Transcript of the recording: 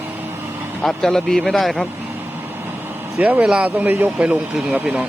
อัดจระบีไม่ได้ครับ เสียเวลาต้องได้ยกไปลงกลึงครับพี่น้อง